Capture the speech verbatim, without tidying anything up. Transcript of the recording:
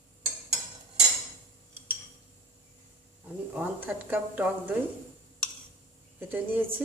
আমি one third cup টক দই ফেটে নিয়েছি।